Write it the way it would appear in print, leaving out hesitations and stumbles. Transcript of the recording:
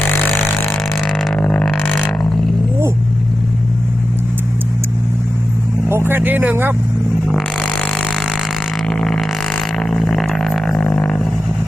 โอ้6 KE1ครับ